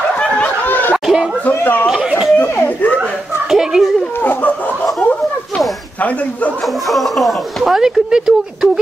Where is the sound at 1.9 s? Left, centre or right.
Centre.